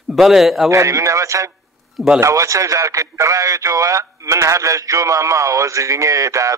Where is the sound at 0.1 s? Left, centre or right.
Centre.